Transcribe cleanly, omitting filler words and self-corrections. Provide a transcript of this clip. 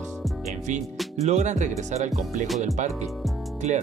En fin, logran regresar al complejo del parque. Claire.